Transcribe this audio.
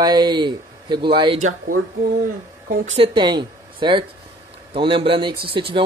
Vai regular aí de acordo com o que você tem, certo? Então lembrando aí que se você tiver